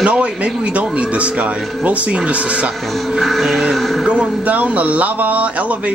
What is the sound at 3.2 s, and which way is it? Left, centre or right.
Music, centre.